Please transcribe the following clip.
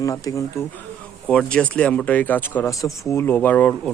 ওড়নাতে কিন্তু gorgeously embroidery কাজ করা আছে, ফুল ওভারঅল।